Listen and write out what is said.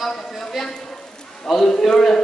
Kaffe opp igjen. Ja, du får gjøre det.